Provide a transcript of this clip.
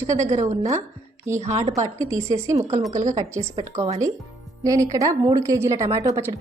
దగ్గర ఉన్న ఈ హార్డ్ పార్ట్ని తీసేసి ముక్కలు ముక్కలుగా కట్ చేసి పెట్టుకోవాలి. నేను ఇక్కడ 3 కేజీల టమాటో పచ్చడి.